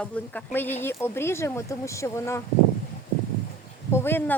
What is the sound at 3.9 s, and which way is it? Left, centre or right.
Speech, centre.